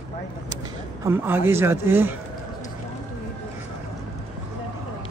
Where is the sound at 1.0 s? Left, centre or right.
Centre.